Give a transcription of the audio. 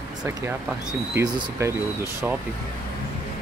Isso aqui é a parte, um piso superior do shopping.